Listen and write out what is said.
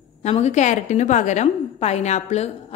നമുക്ക് ക്യാരറ്റിന് പകരം പൈനാപ്പിൾ